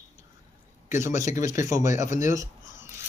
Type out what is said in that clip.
Guess what my second best pick for my Alpha News?